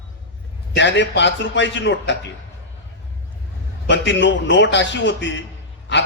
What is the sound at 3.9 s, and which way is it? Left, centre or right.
A man's voice, left.